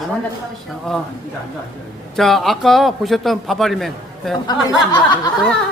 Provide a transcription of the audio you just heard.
자, 아까 보셨던 바바리맨. 네, 있습니다. 그리고 또.